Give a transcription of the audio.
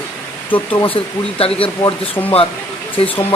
চৈত্র মাসের 20 তারিখের পর যে সোমবার, সেই সোমবার।